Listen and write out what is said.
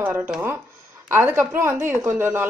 வரட்டும். அதுக்கப்புறம் வந்து இது கொஞ்சம் நல்லா.